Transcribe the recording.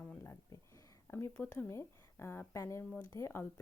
লাগবে। আমি প্রথমে প্যানের মধ্যে অল্প